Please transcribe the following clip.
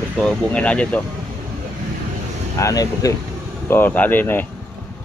Tuh hubungin aja tuh. Aneh beli tuh tadi nih.